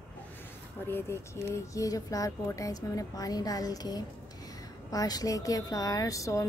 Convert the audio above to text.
और ये देखिए, ये जो फ्लावर पॉट है इसमें मैंने पानी डाल के पार्सले के फ्लावर्स और